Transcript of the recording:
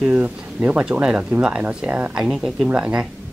Chứ nếu mà chỗ này là kim loại nó sẽ ánh lên cái kim loại ngay.